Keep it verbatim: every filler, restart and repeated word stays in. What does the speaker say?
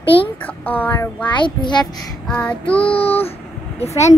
Pink or white. We have uh, two different.